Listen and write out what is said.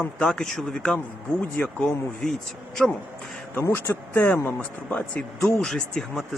Так і чоловікам в будь-якому віці. Чому? Тому що тема мастурбації дуже стигматизована.